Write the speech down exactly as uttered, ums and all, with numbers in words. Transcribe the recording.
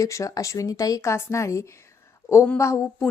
अश्विनीताई Kasnale, ओमभाऊ.